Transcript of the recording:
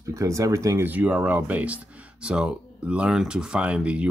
Because everything is URL based. So learn to find the